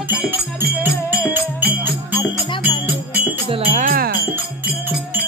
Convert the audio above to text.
அதுக்கு என்ன பண்றது? இதில்.